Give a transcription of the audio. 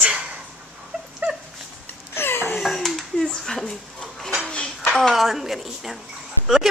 He's funny. Oh, I'm gonna eat now. Look at